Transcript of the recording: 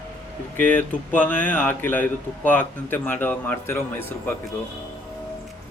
ಇದಕ್ಕೆ ತುಪ್ಪನೇ ಹಾಕಿಲ್ಲ, ಇದು ತುಪ್ಪ ಹಾಕ್ದಂತೆ ಮಾಡ್ತಿರೋ ಮೈಸೂರು ಪಾಕ್ ಇದು.